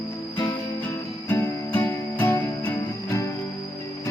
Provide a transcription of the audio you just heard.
(no speech)